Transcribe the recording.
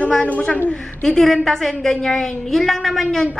Mano mo siyang titirintasin, ganyan. Yun lang naman yun.